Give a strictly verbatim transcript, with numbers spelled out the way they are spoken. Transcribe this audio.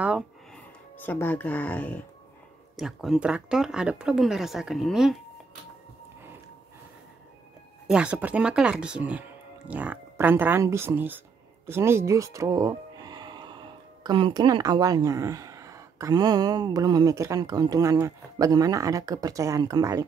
Sebagai ya kontraktor, ada pula Bunda rasakan ini ya seperti makelar di sini ya, perantaraan bisnis. Di sini justru kemungkinan awalnya kamu belum memikirkan keuntungannya, bagaimana ada kepercayaan kembali.